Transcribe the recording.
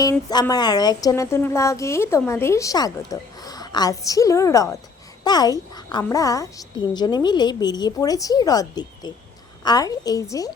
Friends, আমার আরও একটা নতুন ব্লগে তোমাদের স্বাগত। আজ ছিল রথ, তাই আমরা তিনজনে মিলে বেরিয়ে পড়েছি রথ দেখতে। আর এই যে।